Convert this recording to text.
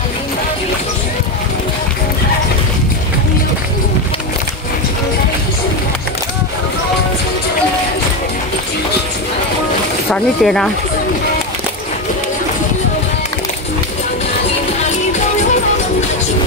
闪一点啊！